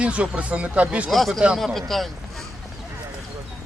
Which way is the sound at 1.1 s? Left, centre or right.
Centre.